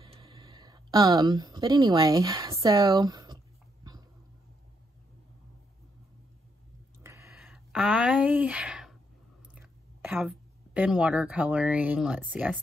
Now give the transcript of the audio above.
But anyway, so I have been watercoloring. Let's see, I